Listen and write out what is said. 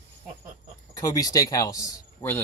Kobe Steakhouse, where the